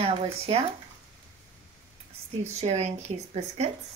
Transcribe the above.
I was here. Steve's sharing his biscuits.